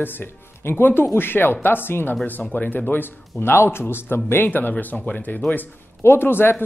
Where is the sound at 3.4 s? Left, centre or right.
Left.